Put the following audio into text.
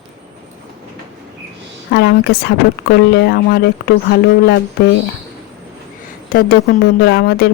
আর আমাকে সাপোর্ট করলে আমার একটু ভালোও লাগবে। তা দেখুন বন্ধুরা, আমাদের